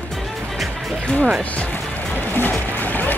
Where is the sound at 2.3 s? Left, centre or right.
Left.